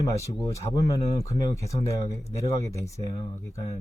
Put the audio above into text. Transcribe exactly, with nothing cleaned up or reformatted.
마시고 잡으면은 금액은 계속 내려가게, 내려가게 돼 있어요. 그러니까.